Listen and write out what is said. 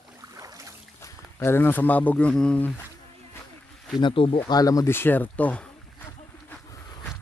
Kaya rin nung sumabog yung Pinatubo, kala mo disyerto.